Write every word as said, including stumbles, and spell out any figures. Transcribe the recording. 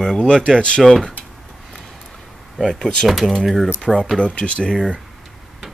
We'll let that soak. Right, put something under here to prop it up just a hair.